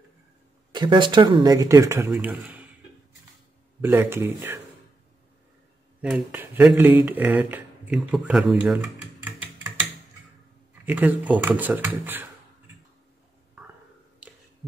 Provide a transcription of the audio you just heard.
Capacitor negative terminal, black lead, and red lead at input terminal. It is open circuit.